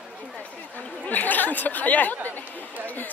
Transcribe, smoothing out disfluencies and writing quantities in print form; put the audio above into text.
緊張早い。